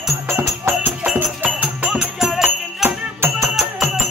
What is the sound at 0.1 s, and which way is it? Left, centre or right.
Music, right.